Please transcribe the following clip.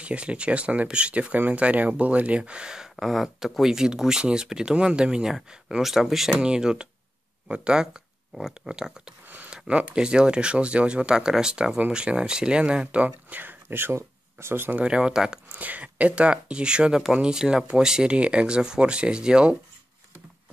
Если честно, напишите в комментариях, было ли такой вид гусениц придуман до меня, потому что обычно они идут вот так, вот так вот. Но я решил сделать вот так, раз это вымышленная вселенная, то решил, собственно говоря, вот так. Это еще дополнительно по серии Exoforce я сделал.